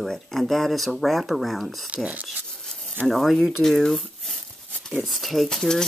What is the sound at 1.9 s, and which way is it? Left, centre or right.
Speech, right.